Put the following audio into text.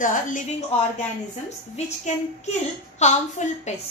Living organisms which can kill harmful pests.